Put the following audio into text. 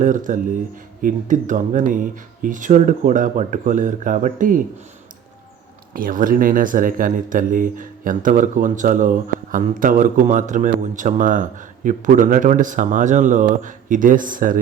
తల్లి. ఇంటి దొంగని ఈశ్వరుడు కూడా పట్టుకోలేరు. కాబట్టి ఎవరినైనా సరే కానీ తల్లి, ఎంతవరకు ఉంచాలో అంతవరకు మాత్రమే ఉంచమ్మా. ఇప్పుడున్నటువంటి సమాజంలో ఇదే సరి.